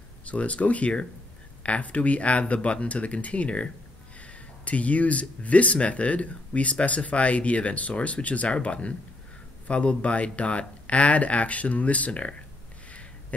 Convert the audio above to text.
So let's go here. After we add the button to the container, to use this method, we specify the event source, which is our button, followed by dot add action listener.